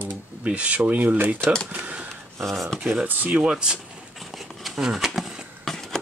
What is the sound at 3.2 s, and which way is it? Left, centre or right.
Speech, right.